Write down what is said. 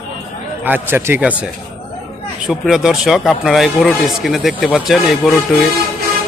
আচ্ছা, ঠিক আছে। সুপ্রিয় দর্শক, আপনারা এই গরুটি স্ক্রিনে দেখতে পাচ্ছেন। এই গরুটি।